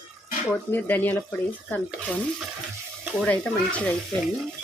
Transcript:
కొత్తిమీర ధనియాల పొడి వేసి కలుపుకొని కూర అయితే మంచిగా అయిపోయింది.